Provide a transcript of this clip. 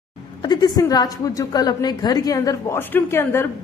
अदिति सिंह राजपूत जो कल अपने घर के अंदर वॉशरूम के अंदर।